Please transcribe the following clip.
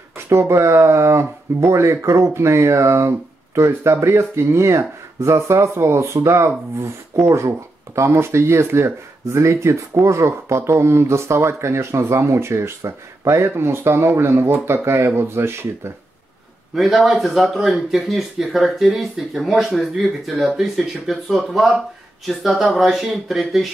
Чтобы более крупные, то есть обрезки, не засасывало сюда в кожух. Потому что если залетит в кожух, потом доставать, конечно, замучаешься. Поэтому установлена вот такая вот защита. Ну и давайте затронем технические характеристики. Мощность двигателя 1500 Вт, частота вращения 3000.